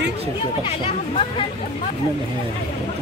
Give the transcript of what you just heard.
Safety taksa. Nan he.